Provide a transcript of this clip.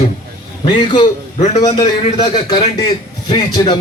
మీకు 200 యూనిట్ దాకా current free ఇచ్చిండ.